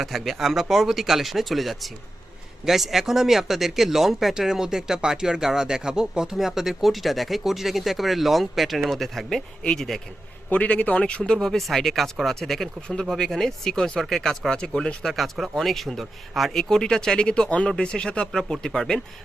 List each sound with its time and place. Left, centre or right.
0.0 s speech: centre
10.5 s a man's voice: left
11.2 s speech: centre
15.0 s speech: centre